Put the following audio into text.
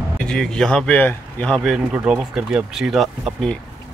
जी एक यहाँ पे है, यहाँ पे इनको ड्रॉप ऑफ कर दिया। अब सीधा अपनी।